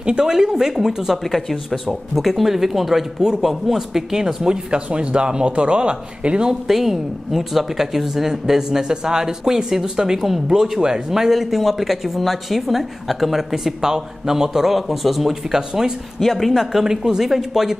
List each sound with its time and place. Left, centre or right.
0.0 s speech: right
1.2 s speech: centre; by 6.5 s right
6.7 s speech: centre
16.2 s speech: centre
16.8 s speech: centre